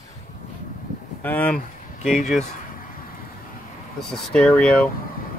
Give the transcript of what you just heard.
Gauges. This is stereo.